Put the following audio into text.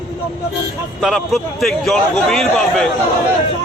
তারা প্রত্যেক জন গভীরভাবে।